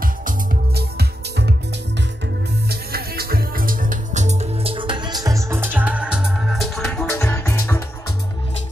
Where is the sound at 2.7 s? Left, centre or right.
Right; by 7.8 s centre.